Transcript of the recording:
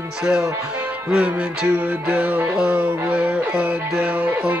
Cell, Lemon to a Delaware, a Del.